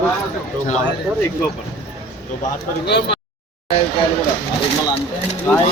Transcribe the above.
272 1.